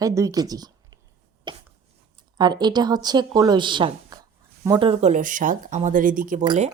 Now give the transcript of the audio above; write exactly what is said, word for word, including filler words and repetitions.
দুই কেজি। আর এটা হচ্ছে কলই শাক, মটর কলই শাক আমাদের এদিকে বলে।